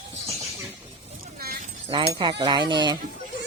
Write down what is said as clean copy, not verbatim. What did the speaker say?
หลายคักหลายแน่